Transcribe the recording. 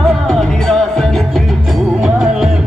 ஆதிராசனுக்கு பூமாலை.